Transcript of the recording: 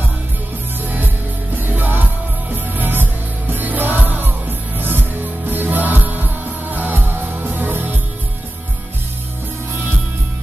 Sempre igual, sempre igual, sempre igual.